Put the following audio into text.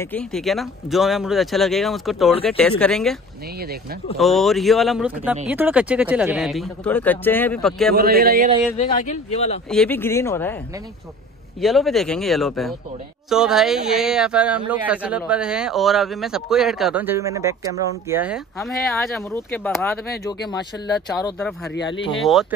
की, ठीक है ना, जो हमें अमरूद अच्छा लगेगा हम उसको तोड़ के टेस्ट करेंगे। नहीं ये देखना। और ये वाला अमरूद कितना, ये थोड़ा कच्चे कच्चे लग रहे हैं अभी, थोड़े कच्चे हैं अभी, पक्के अमरूद। ये देख आकिल, ये वाला, ये भी ग्रीन हो रहा है। नहीं, येलो पे देखेंगे, येलो पे। तो भाई ये फिर हम लोग फसल पर हैं और अभी मैं सबको ऐड कर रहा हूँ जब भी मैंने back camera on किया है। हम हैं आज अमरूद के बागात में, जो कि माशाल्लाह चारों तरफ हरियाली है, बहुत।